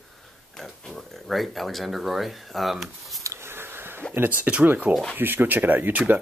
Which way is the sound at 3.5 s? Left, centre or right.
Right.